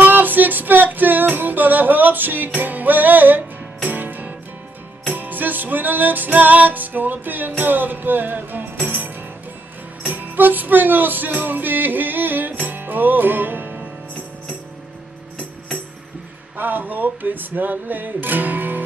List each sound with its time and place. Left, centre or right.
0.0 s music: right
16.5 s music: right